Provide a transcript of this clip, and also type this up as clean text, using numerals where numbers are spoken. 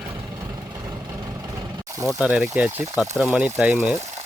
Motor இறக்கியாச்சு. 10:30 money time.